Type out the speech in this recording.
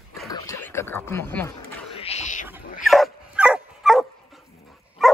Good girl, Tilly. Good girl. Come on, come on.